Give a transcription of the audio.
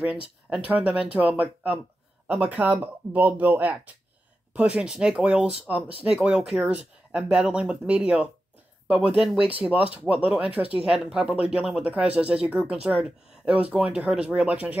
And turned them into a macabre vaudeville act, pushing snake oil cures and battling with the media. But within weeks, he lost what little interest he had in properly dealing with the crisis as he grew concerned it was going to hurt his re-election.